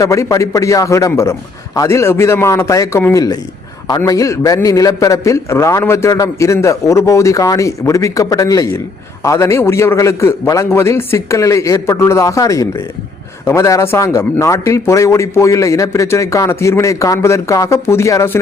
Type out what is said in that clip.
படிப்படியாக இடம்பெறும். அதில் எவ்விதமான தயக்கமும் இல்லை. அண்மையில் வன்னி நிலப்பரப்பில் இராணுவத்தினரிடம் இருந்த ஒரு பகுதி காணி விடுவிக்கப்பட்ட நிலையில் அதனை உரியவர்களுக்கு வழங்குவதில் சிக்கல் நிலை ஏற்பட்டுள்ளதாக அறிகின்றேன். எமது அரசாங்கம் நாட்டில் புரையோடி போயுள்ள இனப்பிரச்சினைக்கான தீர்வினை காண்பதற்காக புதிய அரசினை